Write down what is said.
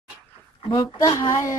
Bo'pti, xayr.